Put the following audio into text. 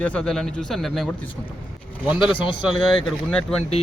ఆదాయాలన్నీ చూసి ఆ నిర్ణయం కూడా తీసుకుంటాం. వందల సంవత్సరాలుగా ఇక్కడ ఉన్నటువంటి